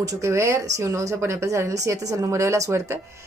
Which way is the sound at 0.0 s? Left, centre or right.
Right.